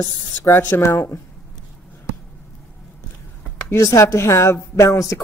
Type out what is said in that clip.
Scratch them out. You just have to have balanced